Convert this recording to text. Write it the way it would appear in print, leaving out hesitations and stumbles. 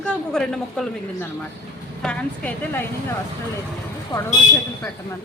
ఇంకా ఇంకొక 2 ముక్కలు మిగిలిందనమాట. హ్యాండ్స్కి అయితే లైనింగ్ అవసరం లేదు, పొడవు చేతులు పెట్టమని.